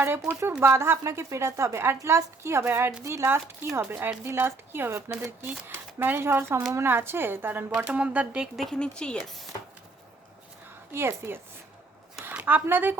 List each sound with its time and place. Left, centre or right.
0.6 s a woman's voice: right
3.0 s speech: right
3.2 s a woman's voice: right
5.4 s a woman's voice: right
7.7 s speech: centre
8.7 s speech: centre
10.9 s a woman's voice: right
12.3 s speech: right